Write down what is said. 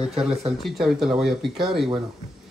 Echarle salchicha, ahorita la voy a picar y bueno.